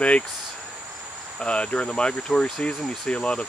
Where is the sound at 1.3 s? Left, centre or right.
Left.